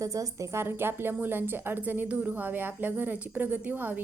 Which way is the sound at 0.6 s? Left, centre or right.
Right.